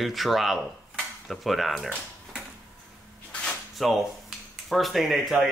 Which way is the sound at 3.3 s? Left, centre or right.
Centre.